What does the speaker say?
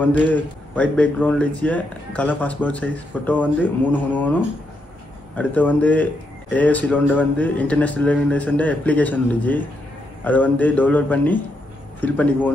வந்து ஒயிட் பேக்ரவுண்டில் வச்சிய colour passport size photo வந்து 3 கொண்டு போகணும். அடுத்து வந்து ஏஎஃப்சி லோனில் வந்து international driving licence application இருந்துச்சு, அதை வந்து டவுன்லோட் பண்ணி ஃபில் பண்ணிக்குவோம்.